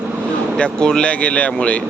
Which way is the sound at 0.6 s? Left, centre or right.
Centre.